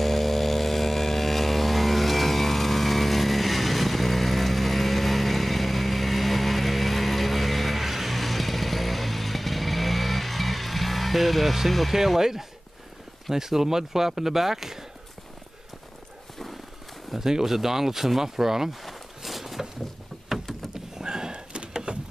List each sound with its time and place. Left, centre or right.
0.0 s vehicle: centre
13.3 s speech: centre
17.1 s speech: centre
20.7 s a sound: centre